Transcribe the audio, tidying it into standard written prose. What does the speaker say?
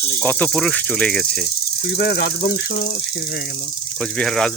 কত পুরুষ চলে গেছে। কুচবিহারের রাজবংশ শেষ হয়ে গেল। কোচবিহার রাজ।